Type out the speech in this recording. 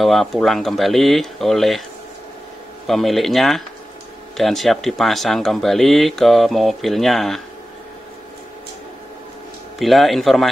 Pulang kembali oleh pemiliknya dan siap dipasang kembali ke mobilnya. Bila informasi